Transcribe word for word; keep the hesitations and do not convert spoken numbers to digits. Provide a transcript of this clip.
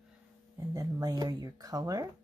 And then layer your color.